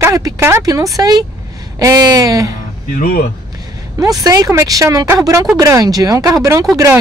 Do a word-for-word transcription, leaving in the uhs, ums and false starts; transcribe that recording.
Carro é picape? Não sei. É... Perua? Não sei como é que chama, é um carro branco grande. É um carro branco grande.